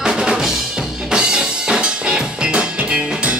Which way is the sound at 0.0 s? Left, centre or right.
Centre.